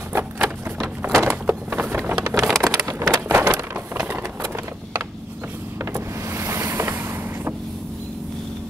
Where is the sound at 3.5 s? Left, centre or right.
Right.